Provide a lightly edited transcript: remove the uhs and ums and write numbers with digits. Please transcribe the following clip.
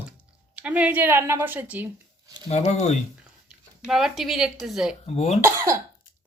আমি এই যে রান্না বসেছি। বাবা কই? বাবা টিভি দেখতেছে। বোন?